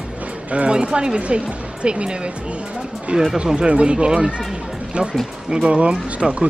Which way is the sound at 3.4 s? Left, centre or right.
Right.